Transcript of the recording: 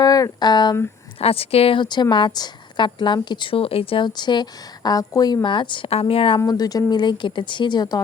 আজকে হচ্ছে মাছ কাটলাম কিছু। এইটা হচ্ছে কই মাছ, আমি আর আম্মু দুজন মিলেই কেটেছি, যেহেতু।